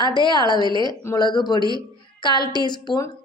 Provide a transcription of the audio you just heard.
അതേ അളവിൽ മുളക് പൊടി, 1/4 ടീസ്പൂൺ.